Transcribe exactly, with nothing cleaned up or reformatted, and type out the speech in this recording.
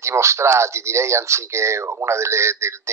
Dimostrati, direi anzi che una delle, del,